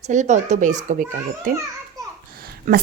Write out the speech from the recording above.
ಸ್ವಲ್ಪ ಹೊತ್ತು ಬೇಯಿಸ್ಕೋಬೇಕಾಗುತ್ತೆ.